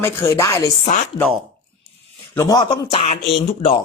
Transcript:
ไม่เคยได้เลยซักดอก หลวงพ่อต้องจานเองทุกดอก